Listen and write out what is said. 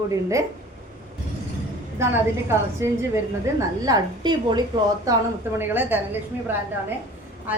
കൂടിയുണ്ട്. ഇതാണ് അതിന്റെ കളർ ചേഞ്ച് വരുന്നത്. നല്ല അടിപൊളി ക്ലോത്താണ് മുത്തുമണികളെ. ധനലക്ഷ്മി ബ്രാൻഡാണ്.